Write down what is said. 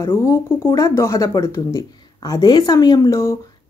బరువుకు కూడా దోహదపడుతుంది. అదే సమయంలో.